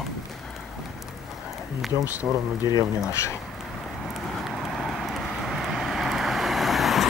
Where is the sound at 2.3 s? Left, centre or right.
Centre.